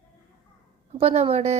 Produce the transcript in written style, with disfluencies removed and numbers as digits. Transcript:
അപ്പോൾ നമ്മുടെ